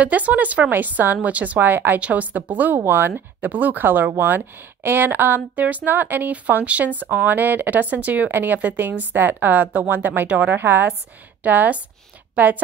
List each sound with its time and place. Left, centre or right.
0.0 s a woman's voice: right